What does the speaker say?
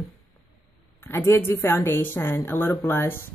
I did do foundation, a little blush.